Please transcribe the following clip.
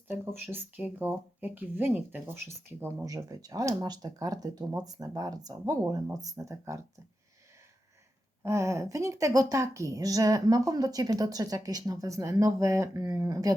Tego wszystkiego, jaki wynik tego wszystkiego może być. Ale masz te karty tu mocne bardzo, w ogóle mocne te karty. Wynik tego taki, że mogą do Ciebie dotrzeć jakieś nowe wiadomości.